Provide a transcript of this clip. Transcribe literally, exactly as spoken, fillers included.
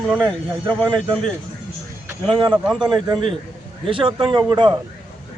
లోనే ఈ హైదరాబాద్ అవుతుంది, తెలంగాణ ప్రాంతాన్ని అవుతుంది, దేశవ్యాప్తంగా కూడా.